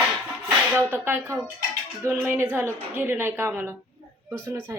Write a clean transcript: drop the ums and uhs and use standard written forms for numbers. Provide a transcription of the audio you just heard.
नाही जाऊ तर काय खाऊ? 2 महिने झालं गेले नाही कामाला, बसूनच आहे.